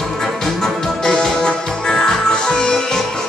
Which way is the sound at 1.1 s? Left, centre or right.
Centre.